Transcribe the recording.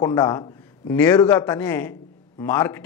కాకుండా నేరుగా తనే మార్కెటింగ్.